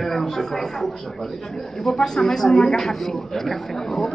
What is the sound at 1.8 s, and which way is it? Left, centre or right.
A man's voice, centre.